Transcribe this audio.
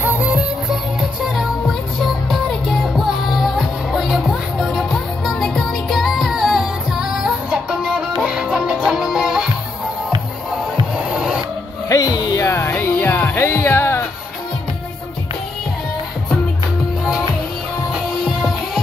헤이야 헤이야 헤이야.